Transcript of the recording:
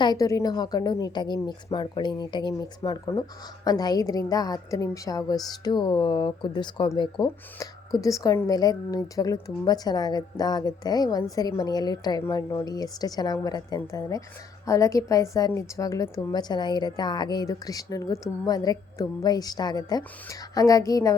ಕಾಯಿ ತುರಿನೂ ಹಾಕ್ಕೊಂಡು ನೀಟಾಗಿ ಮಿಕ್ಸ್ ಮಾಡ್ಕೊಳ್ಳಿ. ನೀಟಾಗಿ ಮಿಕ್ಸ್ ಮಾಡಿಕೊಂಡು ಒಂದು 5ರಿಂದ 10 ನಿಮಿಷ ಆಗೋಷ್ಟು ಕುದಿಸ್ಕೊಬೇಕು. ಕುದಿಸ್ಕೊಂಡ್ಮೇಲೆ ನಿಜವಾಗ್ಲೂ ತುಂಬ ಚೆನ್ನಾಗಿ ಆಗುತ್ತೆ. ಒಂದು ಸರಿ ಮನೆಯಲ್ಲಿ ಟ್ರೈ ಮಾಡಿ ನೋಡಿ ಎಷ್ಟು ಚೆನ್ನಾಗಿ ಬರುತ್ತೆ ಅಂತಂದರೆ. ಅವಲಕ್ಕಿ ಪಾಯಸ ನಿಜವಾಗ್ಲೂ ತುಂಬ ಚೆನ್ನಾಗಿರುತ್ತೆ. ಹಾಗೆ ಇದು ಕೃಷ್ಣನಿಗೂ ತುಂಬ ಅಂದರೆ ತುಂಬ ಇಷ್ಟ ಆಗುತ್ತೆ. ಹಾಗಾಗಿ ನಾವು.